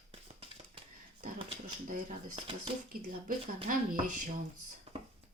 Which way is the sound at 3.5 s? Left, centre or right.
Right.